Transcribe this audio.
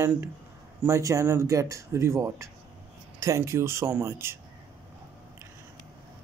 And my channel get reward. Thank you so much.